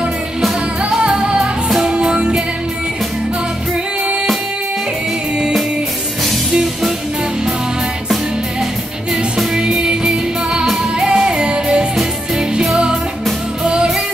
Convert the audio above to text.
In my heart, someone get me a priest to put my mind to bed. This ringing in my head, is this a cure or is